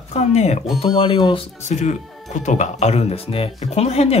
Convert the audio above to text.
干ね、音割れをすることがあるんですね。この辺ね、